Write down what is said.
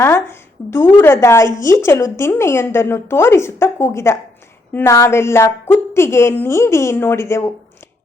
ದೂರದ ಈಚಲು ದಿನ್ನೆಯೊಂದನ್ನು ತೋರಿಸುತ್ತಾ ಕೂಗಿದ. ನಾವೆಲ್ಲ ಕುತ್ತಿಗೆ ನೀಡಿ ನೋಡಿದೆವು.